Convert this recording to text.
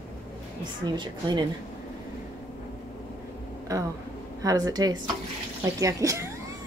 You see what you're cleaning. Oh, how does it taste? Like yucky.